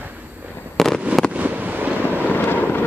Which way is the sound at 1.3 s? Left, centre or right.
Right.